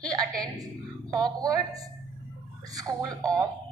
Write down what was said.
He attends Hogwarts School of